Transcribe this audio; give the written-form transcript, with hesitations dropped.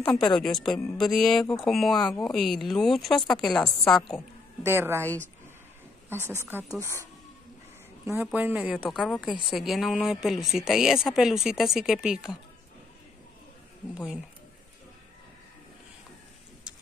Pero yo después briego como hago y lucho hasta que las saco de raíz. Las escatos no se pueden medio tocar porque se llena uno de pelucita y esa pelucita sí que pica. Bueno.